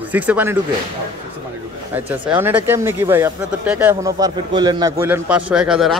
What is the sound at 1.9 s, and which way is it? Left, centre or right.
Speech, centre.